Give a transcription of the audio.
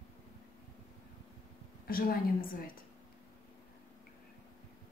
Желание называть.